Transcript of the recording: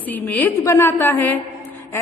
Image बनाता है।